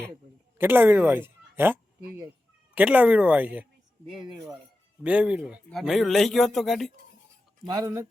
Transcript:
કેટલા વીડ વાળી છે? હે, કેટલા વીડ વાળી છે? બે વીડ. મયુર લઈ ગયો હતો ગાડી. મારું.